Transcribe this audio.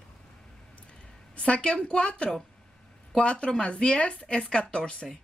Saqué un 4. 4 más 10 es 14.